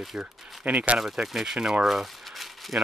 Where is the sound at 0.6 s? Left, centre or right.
Right.